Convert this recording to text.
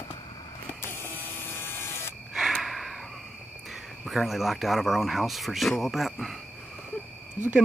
We're currently locked out of our own house for just a little bit. It was a good